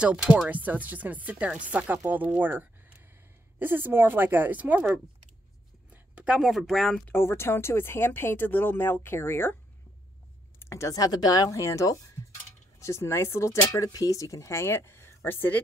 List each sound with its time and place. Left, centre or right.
0.5 s speech: right
6.3 s speech: centre
7.1 s speech: left
10.6 s a sound: left
10.9 s speech: left
12.7 s speech: left